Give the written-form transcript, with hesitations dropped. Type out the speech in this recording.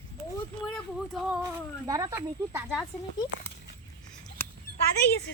বহুত মরে বহুত হয়। দাঁড়া তো দেখি তাজা আছে নাকি। তাজাই আছে।